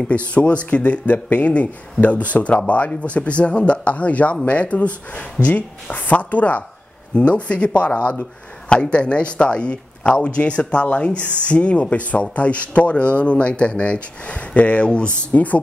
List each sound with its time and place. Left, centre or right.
0.0 s speech: left